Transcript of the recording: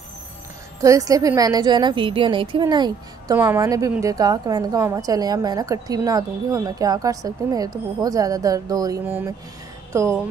तो इसलिए फिर मैंने जो है ना वीडियो नहीं थी बनाई। तो मामा ने भी मुझे कहा कि मैंने कहा मामा चलें अब मैं ना कट्ठी बना दूँगी और मैं क्या कर सकती हूँ, मेरे तो बहुत ज़्यादा दर्द हो रही है मुँह में। तो।